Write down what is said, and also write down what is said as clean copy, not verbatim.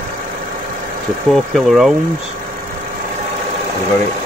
To 4 kilo ohms. We've got it.